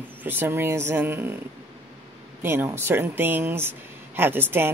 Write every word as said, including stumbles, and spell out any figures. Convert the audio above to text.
For some reason, you know, certain things have to stand.